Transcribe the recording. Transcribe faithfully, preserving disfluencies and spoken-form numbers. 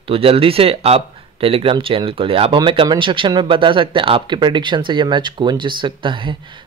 तो जल्दी से आप टेलीग्राम चैनल को ले, आप हमें कमेंट सेक्शन में बता सकते हैं आपके प्रेडिक्शन से ये मैच कौन जीत सकता है।